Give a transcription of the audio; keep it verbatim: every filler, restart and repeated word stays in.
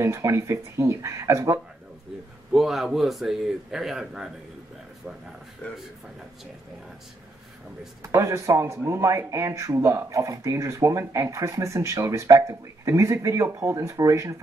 In twenty fifteen, as well. All right, that was weird. But what I will say is, Ariana Grande is bad as fuck. I, if I got a chance, then I, I'm risking. As their songs Moonlight and True Love off of Dangerous Woman and Christmas and Chill, respectively. The music video pulled inspiration from